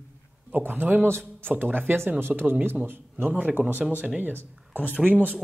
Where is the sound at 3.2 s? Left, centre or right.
Right.